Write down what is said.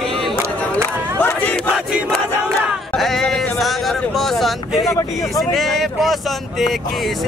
पछि पछि मजाउला। ए सागर बसन्ते किस्ने बसन्ते किस्ने।